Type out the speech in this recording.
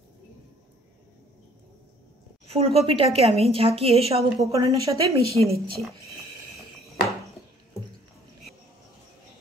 ফুলকপিটাকে আমি ঝাঁকিয়ে সব উপকরণের সাথে মিশিয়ে নিচ্ছি।